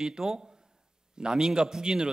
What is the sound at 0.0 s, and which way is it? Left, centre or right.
A man's voice, centre.